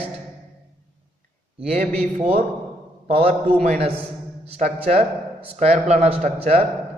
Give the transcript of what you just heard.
AB4 power 2 minus structure, square planar structure.